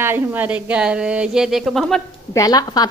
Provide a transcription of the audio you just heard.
आज हमारे घर ये देखो मोहम्मद बेला।